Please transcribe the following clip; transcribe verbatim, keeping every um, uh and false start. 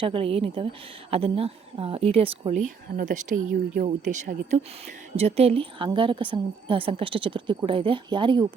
ಏನಿದ್ದಾವೆ ಅದನ್ನು ಈಡೇರಿಸ್ಕೊಳ್ಳಿ ಅನ್ನೋದಷ್ಟೇ ಈ ವಿಡಿಯೋ ಉದ್ದೇಶ ಆಗಿತ್ತು. ಜೊತೆಯಲ್ಲಿ ಅಂಗಾರಕ ಸಂಕಷ್ಟ ಚತುರ್ಥಿ ಕೂಡ ಇದೆ. ಯಾರಿಗೆ.